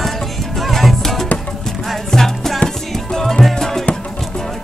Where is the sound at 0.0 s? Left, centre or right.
Centre.